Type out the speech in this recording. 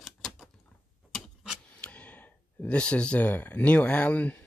This is Neil Allen.